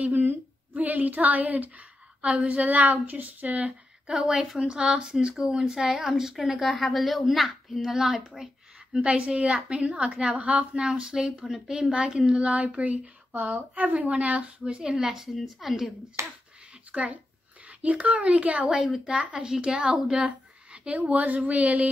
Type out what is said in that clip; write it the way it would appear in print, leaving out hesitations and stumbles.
Even really tired, I was allowed just to go away from class in school and say, I'm just going to go have a little nap in the library. And basically that meant I could have a half an hour sleep on a beanbag in the library while everyone else was in lessons and doing stuff. It's great. You can't really get away with that as you get older. It was really